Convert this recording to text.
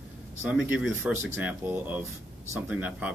So let me give you the first example of something that probably